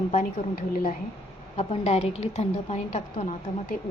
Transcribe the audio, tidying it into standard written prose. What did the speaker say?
पाणी करून ठेवलेलं आहे. आपण डायरेक्टली थंड पाणी टाकतो ना, तर मग ते.